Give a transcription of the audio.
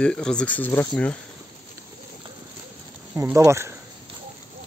Rızıksız bırakmıyor. Bunda var.